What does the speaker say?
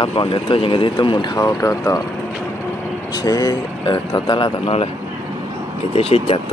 Pom nkawd tuaj ces nkawd twb tuaj mus dhau rau tom tsheb, tom tab laj tom no lawm. Nkawd cia sib cav.